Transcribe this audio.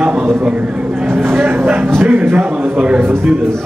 Motherfucker. Stream and drop, motherfucker. Let's do this.